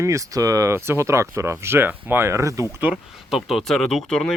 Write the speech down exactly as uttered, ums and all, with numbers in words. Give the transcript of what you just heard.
Міст е, цього трактора вже має редуктор, тобто це редукторний.